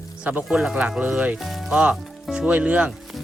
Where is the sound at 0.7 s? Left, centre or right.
Right.